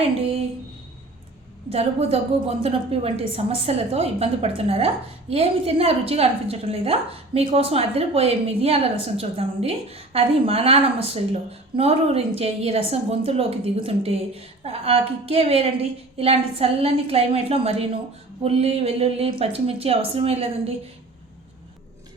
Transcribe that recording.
అండి. జలుబు, దగ్గు, గొంతు నొప్పి వంటి సమస్యలతో ఇబ్బంది పడుతున్నారా? ఏమి తిన్నా రుచిగా అనిపించడం లేదా? మీకోసం అదిరిపోయే మిరియాల రసం చూద్దామండి. అది మా నానమ్మ శైలిలో. నోరూరించే ఈ రసం గొంతులోకి దిగుతుంటే ఆ కిక్కే వేరండి. ఇలాంటి చల్లని క్లైమేట్లో మరీను ఉల్లి, వెల్లుల్లి, పచ్చిమిర్చి అవసరమే లేదండి.